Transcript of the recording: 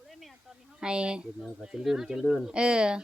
ให้ เฮ็ดหยังก็เจริญเจริญ เออ